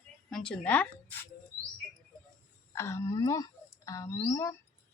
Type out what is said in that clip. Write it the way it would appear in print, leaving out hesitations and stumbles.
మంచిగుందా? అమ్మో అమ్మో.